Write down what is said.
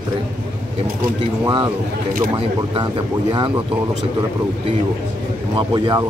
Hemos continuado, que es lo más importante, apoyando a todos los sectores productivos. Hemos apoyado